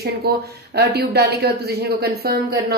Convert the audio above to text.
को ट्यूब डालने के बाद पोजीशन को कंफर्म करना।